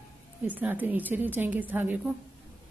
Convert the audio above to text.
इस तरह से नीचे ले जाएंगे इस धागे को।